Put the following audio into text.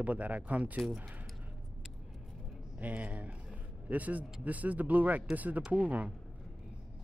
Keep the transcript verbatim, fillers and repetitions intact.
That I come to, and this is this is the Blue Rec. This is the pool room.